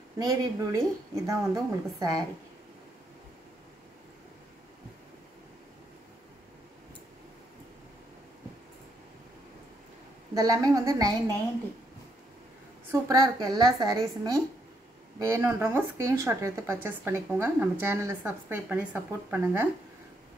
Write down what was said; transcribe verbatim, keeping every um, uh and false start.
Navy ப்ளூலி இதுதான் வந்து உங்களுக்கு சாரீ. இதெல்லாமே வந்து நைன் நைன்ட்டி. சூப்பராக இருக்குது எல்லா சாரீஸுமே. வேணுன்றவங்க ஸ்க்ரீன்ஷாட் எடுத்து பர்ச்சேஸ் பண்ணிக்கோங்க. நம்ம சேனலை சப்ஸ்கிரைப் பண்ணி சப்போர்ட் பண்ணுங்கள்.